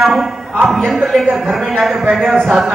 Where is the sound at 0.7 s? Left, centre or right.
Centre.